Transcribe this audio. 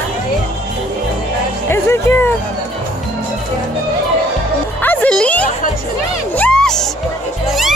איזה כיף. זה לי? יש!